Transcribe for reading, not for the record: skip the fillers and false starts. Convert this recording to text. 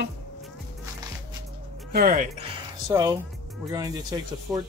All right, so we're going to take the